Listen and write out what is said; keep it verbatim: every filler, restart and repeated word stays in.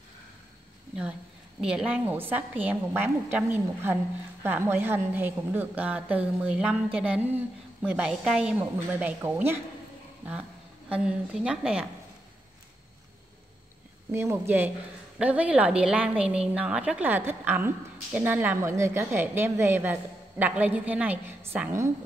Rồi, địa lan ngũ sắc thì em cũng bán một trăm nghìn một hình, và mỗi hình thì cũng được uh, từ mười lăm cho đến mười bảy cây, một mười bảy củ nhé. Đó, hình thứ nhất đây ạ. À. Nguyên một về. Đối với cái loại địa lan này thì nó rất là thích ẩm, cho nên là mọi người có thể đem về và đặt lên như thế này sẵn.